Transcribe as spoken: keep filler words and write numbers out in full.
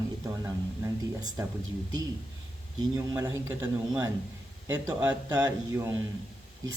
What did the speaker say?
Ito ng, ng D S W D? Yun yung malaking katanungan. Ito ata yung